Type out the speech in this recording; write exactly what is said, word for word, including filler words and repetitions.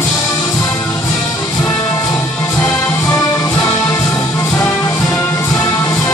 (no speech)